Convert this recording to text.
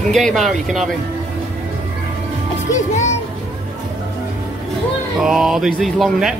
You can get him out, you can have him. Excuse me. Oh, there's these long neck